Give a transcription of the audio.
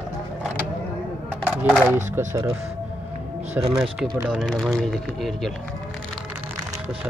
ये भाई इसका सर्फ मैं इसके ऊपर डालने लगा। ये देखिए एरियल इसका।